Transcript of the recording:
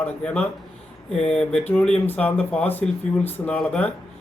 ஏன்னா பெட்ரோலியம் சார்ந்த ஃபாசில் ஃபியூல்ஸ்னால தான்.